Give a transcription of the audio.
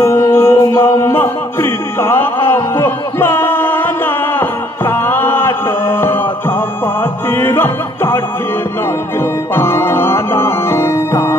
मम कृत अपमाना काट तपतिर कठिन कृपाना।